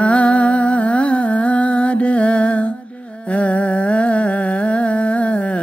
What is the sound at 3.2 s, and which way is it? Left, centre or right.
Humming, left.